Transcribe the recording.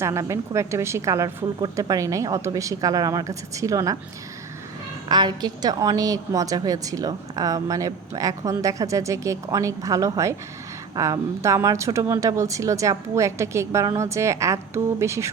জানাবেন। খুব একটা বেশি কালারফুল করতে পারি নাই, অত বেশি কালার আমার কাছে ছিল না। আর কেকটা অনেক মজা হয়েছিল। মানে এখন দেখা যায় যে কেক অনেক ভালো হয়। তো আমার ছোটো বোনটা বলছিল যে আপু একটা কেক বানানো যে এত বেশি।